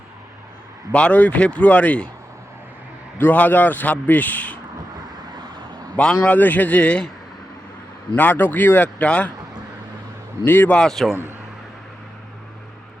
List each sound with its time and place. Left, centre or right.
0.9 s a man's voice: centre
3.2 s a man's voice: left
6.2 s a man's voice: left
8.1 s a man's voice: left
10.4 s a man's voice: left
10.7 s speech: centre